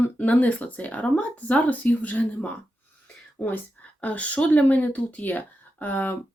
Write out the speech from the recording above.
Нанесла цей аромат, зараз їх вже нема. Ось, що для мене тут є?